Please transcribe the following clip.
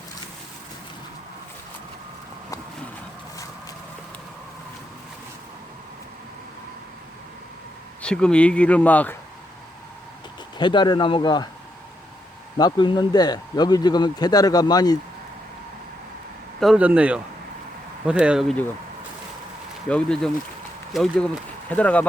지금 이 길을 막 개다래 나무가 막고 있는데 여기 지금 개다래가 많이 떨어졌네요. 보세요, 여기 지금. 여기도 지금, 여기 지금 개다래가.